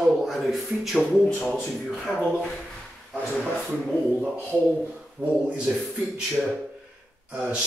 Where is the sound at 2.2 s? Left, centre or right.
Centre.